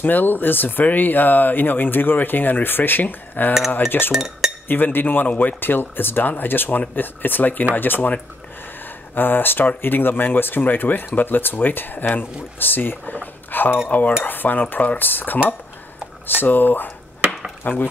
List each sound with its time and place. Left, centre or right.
0.0 s speech: left
4.1 s cutlery: centre
4.6 s speech: left